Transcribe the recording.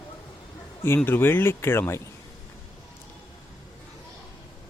இன்று வெள்ளிக்கிழமை.